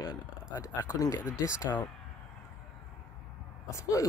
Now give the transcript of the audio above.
I couldn't get the discount. I thought it